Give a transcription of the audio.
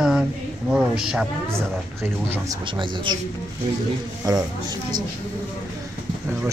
اونا رو شب می‌ذارن، خیلی اورژانسی باشه وضعیتشون. آره.